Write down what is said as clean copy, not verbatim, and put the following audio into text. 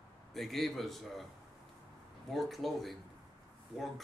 They gave us more clothing, warm.